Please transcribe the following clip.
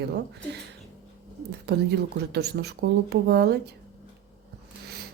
В понеділок уже точно в школу повалить.